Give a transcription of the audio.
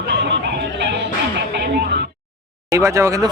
এবার যাবো কিন্তু।